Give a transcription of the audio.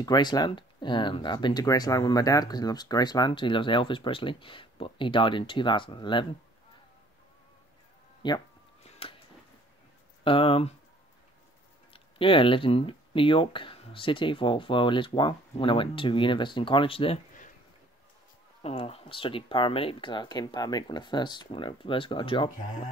Graceland, and I've been to Graceland with my dad because he loves Graceland. He loves Elvis Presley, but he died in 2011. Yep. Yeah, I lived in New York City for a little while when I went to university and college there. I studied paramedic because I became paramedic when I first got a job.